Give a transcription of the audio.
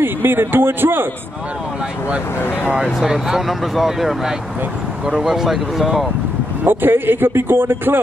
Meaning doing drugs. All right, so the phone number's all there, man. Go to the website, give us a call. Okay, it could be going to club.